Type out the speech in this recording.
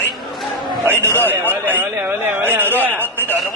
555, 555, 60.